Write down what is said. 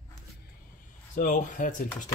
So that's interesting.